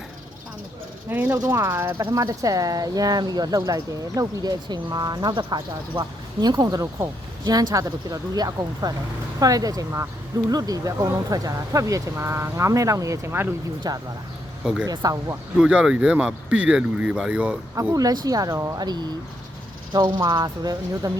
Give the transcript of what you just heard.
ငလျင်လှုပ်တော့ပထမတစ်ချက်ရမ်းပြီးတော့လှုပ်လိုက်တယ်။လှုပ်ပြီးတဲ့အချိန်မှာနောက်တစ်ခါကျတော့သူကမြင်းခုန်သလိုခုန်ရမ်းချသလိုဖြစ်တော့လူတွေကအကုန်ထွက်တယ်။ထွက်လိုက်တဲ့အချိန်မှာလူလွတ်တွေပဲအကုန်လုံးထွက်ကြတာ။ထွက်ပြီးတဲ့အချိန်မှာ9မိနစ်လောက်နေတဲ့အချိန်မှာလူပြိုကျသွားတာ။ ဟုတ်ကဲ့။ ဒီအဆောက်အဦပေါ့။ ပြိုကျတော့ဒီထဲမှာပိတဲ့လူတွေဘာတွေရော အခုလက်ရှိကတော့အဲ့ဒီဒုံမာဆိုတဲ့အမျိုးသမီး။